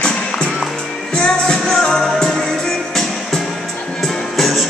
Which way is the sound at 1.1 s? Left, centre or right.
Centre.